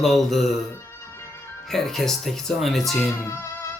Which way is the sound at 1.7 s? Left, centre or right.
Centre.